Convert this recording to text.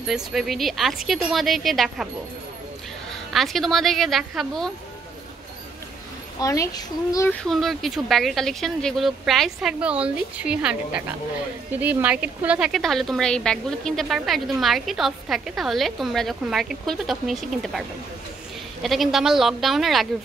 Best বেবিডি। আজকে তোমাদেরকে দেখাবো অনেক সুন্দর সুন্দর কিছু ব্যাগের কালেকশন, যেগুলো প্রাইস থাকবে অনলি 300 টাকা। যদি মার্কেট খোলা থাকে তাহলে তোমরা এই ব্যাগগুলো কিনতে পারবে, আর যদি মার্কেট অফ থাকে তাহলে তোমরা যখন মার্কেট খুলবে তখন এসে কিনতে পারবে। এটা কিন্তু আমার লকডাউনের আগের।